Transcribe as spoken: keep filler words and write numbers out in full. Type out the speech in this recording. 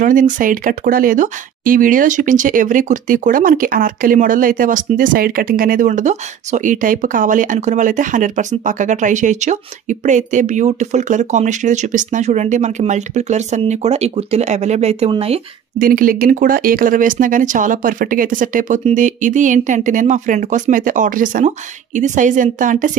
దీనికి side cut కూడా లేదు. ఈ వీడియోలో చూపించే ఎవ్రీ కుర్తీ కూడా మనకి అనార్కలి మోడల్లో అయితే వస్తుంది, సైడ్ కటింగ్ అనేది ఉండదు. సో ఈ టైప్ కావాలి అనుకున్న వాళ్ళైతే హండ్రెడ్ పర్సెంట్ పక్కగా ట్రై చేయొచ్చు. ఇప్పుడైతే beautiful colour combination అయితే చూపిస్తున్నాను చూడండి. మనకి మల్టిపుల్ కలర్స్ అన్ని కూడా ఈ కుర్తీలో అవైలబుల్ అయితే ఉన్నాయి. దీనికి లెగ్గిన్ కూడా ఏ కలర్ వేసినా కానీ చాలా పర్ఫెక్ట్గా అయితే సెట్ అయిపోతుంది. ఇది ఏంటంటే నేను మా ఫ్రెండ్ కోసం అయితే ఆర్డర్ చేశాను. ఇది సైజ్ ఎంత అంటే.